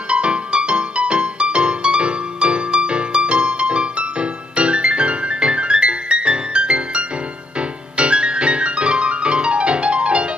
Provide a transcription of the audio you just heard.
(no speech)